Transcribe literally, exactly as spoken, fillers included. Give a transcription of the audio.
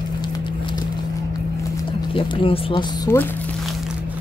Так, я принесла соль.